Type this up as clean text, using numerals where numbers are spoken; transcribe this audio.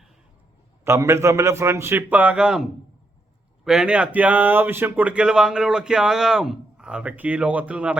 തമ്മിൽ തമ്മിൽ ഫ്രണ്ട്ഷിപ്പ് ആകാം, വേണേ അത്യാവശ്യം കൊടുക്കൽ വാങ്ങലുകളൊക്കെ ആകാം. അതൊക്കെ ഈ ലോകത്തിൽ നടക്കും.